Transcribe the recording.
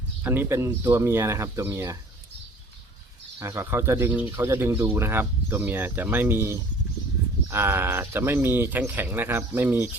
อันนี้เป็นตัวเมียนะครับ ตัวเมีย เขาจะดึงดูนะครับ ตัวเมียจะไม่มีแข็งๆนะครับ ไม่มี